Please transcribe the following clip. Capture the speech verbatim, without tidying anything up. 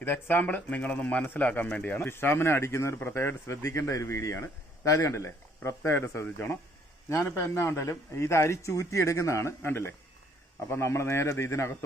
ഇത് എക്സാമ്പിൾ നിങ്ങളൊന്ന് മനസ്സിലാക്കാൻ വേണ്ടിയാണ്. ഫിഷാമിനെ അടിക്കുന്നവർ പ്രത്യേകമായിട്ട് ശ്രദ്ധിക്കേണ്ട ഒരു വീഡിയോ ആണ്. അതായത് കണ്ടില്ലേ, പ്രത്യേകമായിട്ട് ശ്രദ്ധിച്ചോണം. ഞാനിപ്പോൾ എന്നാ ഉണ്ടെങ്കിലും ഇത് അരിച്ചൂറ്റിയെടുക്കുന്നതാണ്, കണ്ടില്ലേ. അപ്പം നമ്മൾ നേരെ ഇതിനകത്ത്.